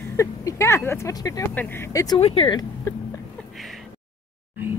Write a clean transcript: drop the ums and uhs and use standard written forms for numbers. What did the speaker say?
Yeah, that's what you're doing. It's weird.